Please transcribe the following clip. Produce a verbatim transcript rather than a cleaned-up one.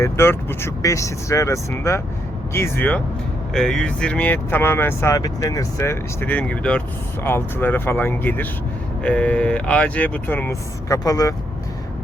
dört buçuk beş litre arasında geziyor. yüz yirmiye tamamen sabitlenirse işte dediğim gibi dört altılara falan gelir. A C butonumuz kapalı.